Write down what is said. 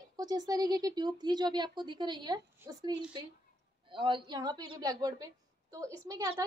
कुछ इस तरीके की ट्यूब थी जो अभी आपको दिख रही है स्क्रीन पे और यहाँ पे भी ब्लैक बोर्ड पे। तो इसमें क्या था?